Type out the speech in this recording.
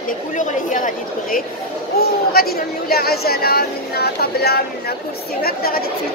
Les couleurs اللي هي غادي تبغي، وغادي نعملوا لها عجله من طابله من كرسي، وهكذا غادي.